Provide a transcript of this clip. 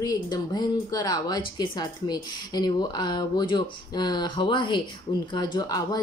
एकदम भयंकर आवाज़ के साथ में, यानी वो जो हवा है, उनका जो आवाज़।